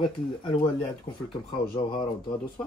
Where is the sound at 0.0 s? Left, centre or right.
Centre.